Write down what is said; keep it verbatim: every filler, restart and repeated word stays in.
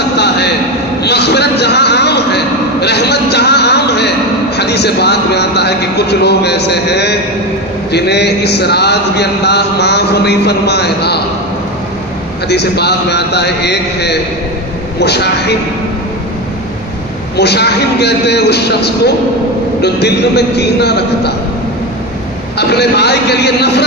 सकता है। मग़फ़िरत जहाँ आम है, रहमत जहाँ आम है। हदीस पाक में आता है कि कुछ लोग ऐसे हैं जिन्हें इस रात भी अल्लाह माफ़ नहीं फरमाएगा। हदीस पाक में आता है एक है मुशाहिन। मुशाहिन कहते हैं उस शख्स को जो दिल में कीना रखता, अपने भाई के लिए नफरत।